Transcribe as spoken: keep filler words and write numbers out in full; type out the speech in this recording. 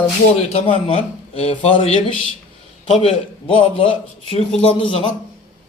Bu boruyu tamamen e, fare yemiş. Tabi bu abla suyu kullandığı zaman.